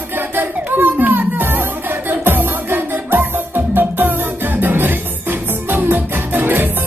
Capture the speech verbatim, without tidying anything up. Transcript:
Помогатор! Помогатор! Помогатор! Помогатор!